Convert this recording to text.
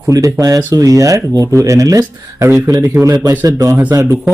খুলি দেখুৱাই আছো ইয়াৰ গ' টু এনালিষ্ট। আৰু এইফালে দেখিবলৈ পাইছে 10,200।